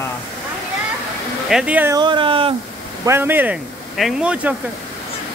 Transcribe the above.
El día de ahora, bueno, miren, en muchos...